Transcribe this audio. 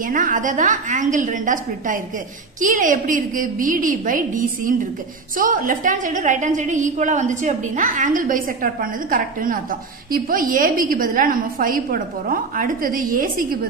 ஏன்னா அதை தான் ஆங்கிள் ரெண்டா ஸ்பிளிட் ஆயிருக்கு. கீழே எப்படி இருக்கு? பிடி பை டிசின்னு இருக்கு. So left hand side right hand side ஈக்குவலா வந்துச்சு அப்படின்னா ஆங்கிள் பைசெக்டர் பண்ணது கரெக்ட்னு அர்த்தம். இப்போ ஏபிக்கு பதிலாக நம்ம 5 போட போறோம். அடுத்தது ஏசிக்கு.